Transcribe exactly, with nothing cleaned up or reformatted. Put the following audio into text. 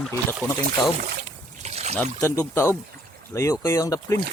Kay dako na kayong taob. Naabtan kog taob. Layo kayo ang daplin.